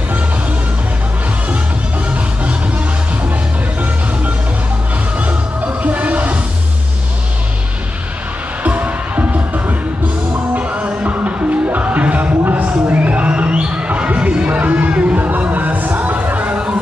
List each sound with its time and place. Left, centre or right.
5.8 s music: right
8.6 s music: right